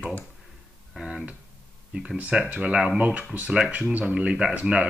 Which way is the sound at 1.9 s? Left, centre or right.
Right.